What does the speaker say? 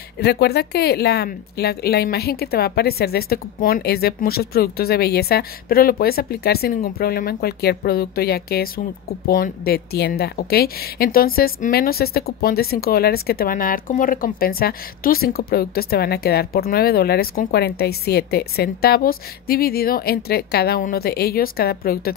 Recuerda que la imagen que te va a aparecer de este cupón es de muchos productos de belleza, pero lo puedes aplicar sin ningún problema en cualquier producto, ya que es un cupón de tienda, ¿ok? Entonces, menos este cupón de $5 que te van a dar como recompensa, tus 5 productos te van a quedar por $9.47 dividido entre cada uno de ellos. Cada producto.